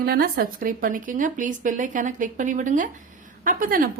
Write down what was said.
இல்லைன்னா சப்ஸ்கிரைப் பண்ணிக்கோங்க. Please bell ஐக்கானை கிளிக் பண்ணி விடுங்க. அப்போ தான் நான்